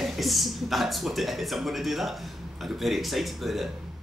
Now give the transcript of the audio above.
Yes, that's what it is. I'm going to do that. I got very excited about it.